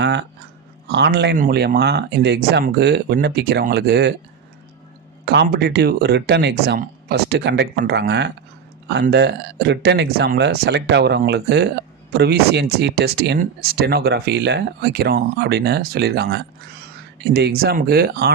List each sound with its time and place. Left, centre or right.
0.0 s a sound: right
0.9 s speech: right
5.2 s speech: right